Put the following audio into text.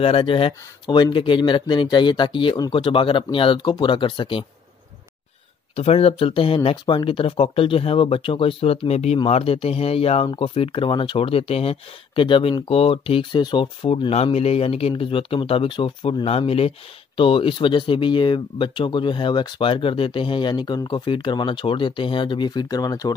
वगैरह जो है वो इनके केज में रख देनी चाहिए ताकि ये उनको चबाकर अपनी आदत को पूरा कर सकें। तो फ्रेंड्स अब चलते हैं नेक्स्ट पॉइंट की तरफ। कॉकटेल जो है वो बच्चों को इस सूरत में भी मार देते हैं या उनको फीड करवाना छोड़ देते हैं कि जब इनको ठीक से सॉफ्ट फूड ना मिले, यानी कि इनकी ज़रूरत के मुताबिक सॉफ्ट फूड ना मिले, तो इस वजह से भी ये बच्चों को जो है वो एक्सपायर कर देते हैं, यानी कि उनको फीड करवाना छोड़ देते हैं। और जब ये फीड करवाना छोड़